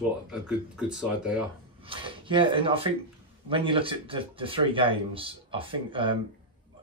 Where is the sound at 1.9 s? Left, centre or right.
Centre.